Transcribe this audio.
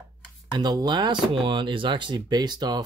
And the last one is actually based off